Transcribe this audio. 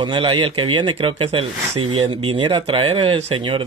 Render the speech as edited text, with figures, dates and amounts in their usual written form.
Ponerla ahí, el que viene creo que es el, si bien viniera a traer es el señor.